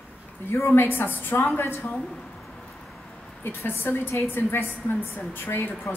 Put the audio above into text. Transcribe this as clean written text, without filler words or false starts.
The euro makes us stronger at home. It facilitates investments and trade across.